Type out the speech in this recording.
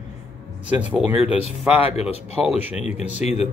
Since Volmir does fabulous polishing, you can see that